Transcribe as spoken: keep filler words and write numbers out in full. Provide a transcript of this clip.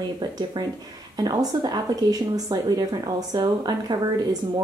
But different. And also the application was slightly different also. Uncovered is more